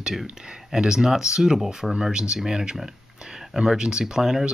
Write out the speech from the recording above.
And is not suitable for emergency management. Emergency planners